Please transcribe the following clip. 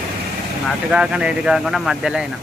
అటు కాకుండా ఇటు కాకుండా మధ్యలో అయినా.